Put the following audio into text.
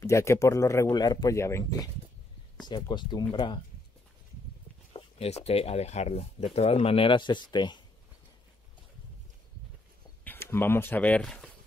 Ya que por lo regular, pues ya ven que se acostumbra a dejarlo. De todas maneras, vamos a ver.